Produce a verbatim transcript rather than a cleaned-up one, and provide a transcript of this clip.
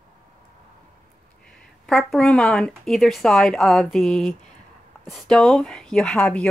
Prep room on either side of the stove. You have your